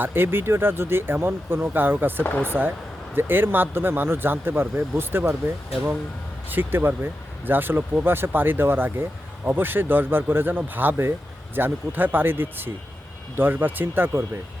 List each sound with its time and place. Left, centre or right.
0.0 s speech: right
6.5 s speech: right